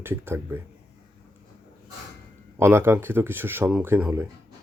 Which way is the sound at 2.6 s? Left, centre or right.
Centre.